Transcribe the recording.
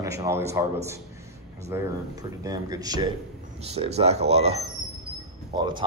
Finishing all these Harbeths because they are in pretty damn good shape. Save Zach a lot of time.